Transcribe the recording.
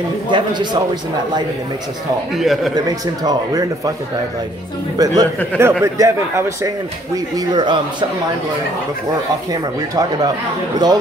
Devin's just always in that lighting that makes us tall. Yeah. That makes him tall. We're in the fucking bad lighting. But look, no, but Devin, I was saying we were something mind blowing before off camera. We were talking about with all.